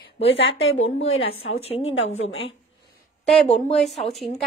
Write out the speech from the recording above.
Với giá T40 là 69.000 đồng dùm em. T40 69k.